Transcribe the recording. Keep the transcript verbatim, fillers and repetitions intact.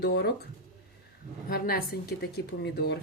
Помідорок. Гарнесенькі такі помідорки.